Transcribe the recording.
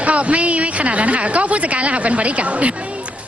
ก็ไม่ขนาดนั้นค่ะ ก็ผู้จัดการแหละค่ะเป็นบอดี้การ์ด